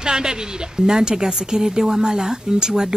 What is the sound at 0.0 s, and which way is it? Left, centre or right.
Speech, right.